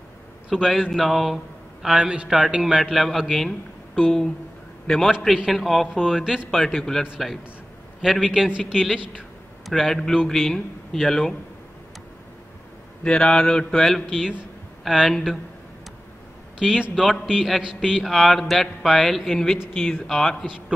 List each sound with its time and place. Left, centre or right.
0.5 s a man's voice: centre
6.5 s a man's voice: centre
8.0 s a man's voice: centre
9.7 s a man's voice: centre
13.0 s a man's voice: centre
16.6 s a man's voice: centre
17.9 s a man's voice: centre
19.7 s a man's voice: centre